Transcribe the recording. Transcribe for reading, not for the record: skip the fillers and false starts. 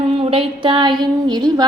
உடைத்தாயின்.